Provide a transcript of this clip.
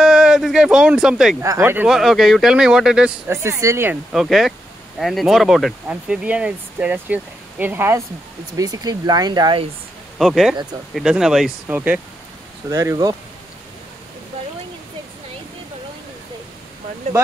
This guy found something. Okay, you tell me what it is. A caecilian. Okay. And it's more about it. Amphibian, it's terrestrial. It's basically blind eyes. Okay. That's all. It doesn't have eyes. Okay. So there you go. It's burrowing inside. It's nice way burrowing inside.